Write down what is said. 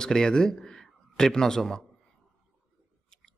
கிடையாது, ட்ரிப்னோசோமா.